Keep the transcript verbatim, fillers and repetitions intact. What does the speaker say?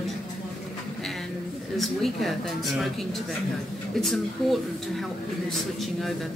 And is weaker than smoking tobacco. It's important to help people switching over.